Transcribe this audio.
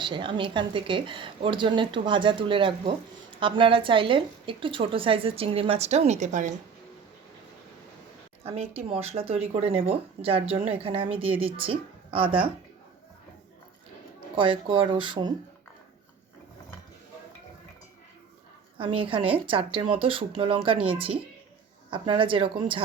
আমি এখান থেকে ওর জন্য একটু ভাজা তুলে রাখবো। আপনারা চাইলে একটু ছোট সাইজের চিংড়ি মাছটাও নিতে পারেন। আমি একটি মশলা তৈরি করে নেব, যার জন্য এখানে আমি দিয়ে দিচ্ছি আদা, কয়েক কোয়া রসুন। আমি এখানে 4টের মতো শুকনো লঙ্কা নিয়েছি, আপনারা যেরকম ঝাল।